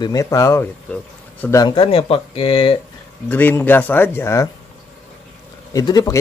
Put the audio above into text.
Metal gitu. Sedangkan yang pakai green gas aja itu dia pakai.